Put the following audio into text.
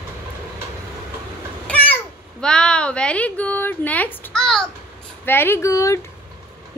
Cow. Wow, very good. Next. Ox. Very good.